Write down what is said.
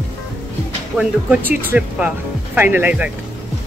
ಒಂದು ಕೊಚ್ಚಿ trip finalise ಆಯಿತು.